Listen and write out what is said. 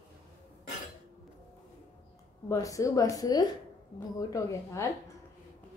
बस बस बहुत हो गया यार।